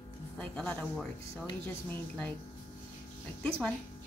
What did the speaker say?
Like a lot of work. So he just made like this one.